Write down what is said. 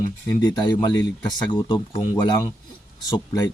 Hindi tayo maliligtas sa gutom kung walang supply.